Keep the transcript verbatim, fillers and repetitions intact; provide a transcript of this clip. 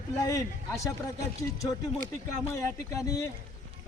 Line अशा प्रकारची छोटी मोठी कामं या ठिकाणी.